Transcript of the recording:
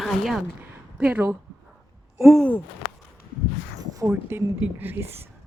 Hayag. Pero, oh, 14 degrees.